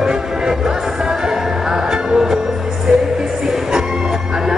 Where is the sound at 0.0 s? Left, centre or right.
Centre.